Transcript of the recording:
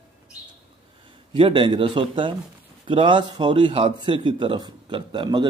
यह डेंजरस होता है। क्रॉस फौरी हादसे की तरफ करता है, मगर।